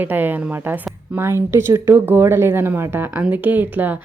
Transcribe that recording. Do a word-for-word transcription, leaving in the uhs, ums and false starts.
అయ్యాయి అనమాట. మా ఇంటి చుట్టూ గోడ లేదనమాట, అందుకే ఇట్లా.